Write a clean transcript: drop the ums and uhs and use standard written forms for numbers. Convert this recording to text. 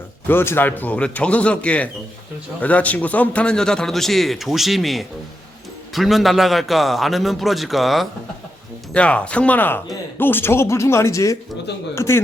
그렇지, 날프. 그래, 정성스럽게. 그렇죠. 여자친구 썸 타는 여자 다루듯이 조심히. 불면 날아갈까, 안 하면 부러질까. 야, 상만아, 예. 너 혹시 저거 물 준 거 아니지? 어떤 거요? 끝에.